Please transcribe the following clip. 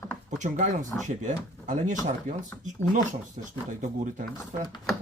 Pociągając do siebie, ale nie szarpiąc i unosząc też tutaj do góry tę listwę,